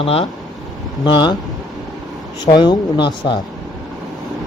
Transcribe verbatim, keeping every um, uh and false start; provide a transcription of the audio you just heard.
না না স্বয়ং নাসার।